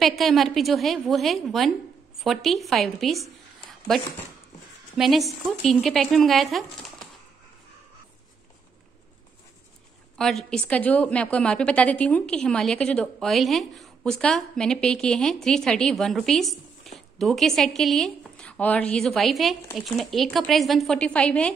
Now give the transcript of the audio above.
Pack का MRP जो है वो है 145 रुपीज़, बट मैंने इसको 3 के पैक में मंगाया था। और इसका जो मैं आपको MRP बता देती हूँ कि हिमालय का जो ऑयल है उसका मैंने पे किए हैं 331 रुपीज़ 2 के सेट के लिए। और ये जो वाइप है एक्चुअल में एक का प्राइस 145 है।